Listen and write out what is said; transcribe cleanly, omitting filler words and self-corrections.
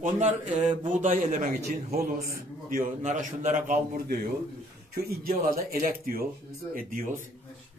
Onlar buğday elemek için holus diyor. Nara şunlara kalbur diyor. Şu ince olana elek diyor. Diyoruz.